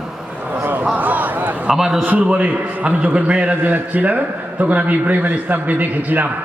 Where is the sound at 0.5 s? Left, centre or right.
Right.